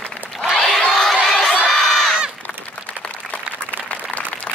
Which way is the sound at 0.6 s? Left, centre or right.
Centre.